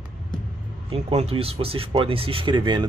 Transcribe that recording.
Enquanto isso, vocês podem se inscrever.